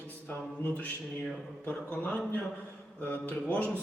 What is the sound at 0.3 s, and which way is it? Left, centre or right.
Speech, left.